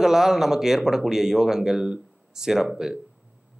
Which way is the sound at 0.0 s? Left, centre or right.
Centre.